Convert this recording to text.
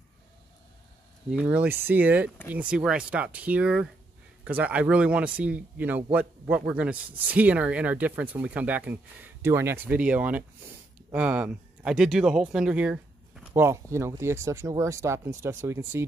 You can really see it. You can see where I stopped here, because I really want to see, you know, what we're going to see in our difference when we come back and do our next video on it. I did do the whole fender here. Well, you know, with the exception of where I stopped and stuff, so we can see.